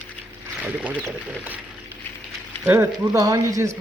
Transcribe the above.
Evet, burada hangi cins?